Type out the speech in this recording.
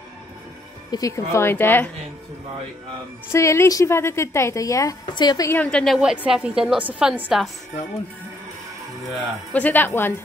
If you can find it. So at least you've had a good day though, yeah? So I bet you haven't done no work today, have you? Done lots of fun stuff. That one? Yeah. Was it that one?